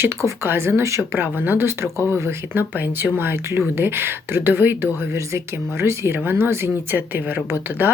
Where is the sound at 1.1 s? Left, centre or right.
Right.